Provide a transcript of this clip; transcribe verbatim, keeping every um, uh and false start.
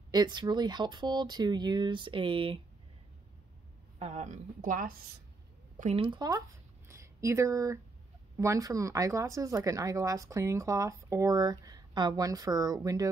It's really helpful to use a um, glass cleaning cloth, either one from eyeglasses, like an eyeglass cleaning cloth, or uh, one for window.